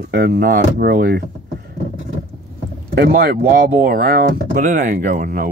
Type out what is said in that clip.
and not really, it might wobble around, but it ain't going nowhere.